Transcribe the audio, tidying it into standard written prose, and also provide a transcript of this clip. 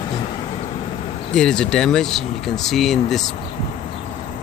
There is a damage you can see in this.